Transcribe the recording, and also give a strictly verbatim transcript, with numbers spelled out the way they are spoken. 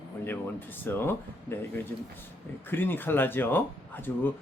올리브 원피스. 네, 이거 지금 그린 컬러죠. 아주.